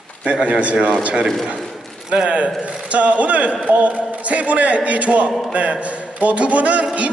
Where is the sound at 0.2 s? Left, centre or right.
Right.